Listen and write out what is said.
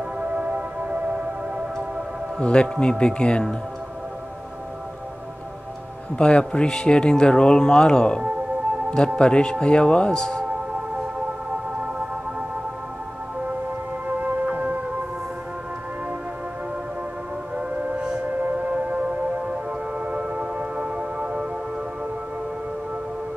Let me begin by appreciating the role model that Paresh Bhaiya was.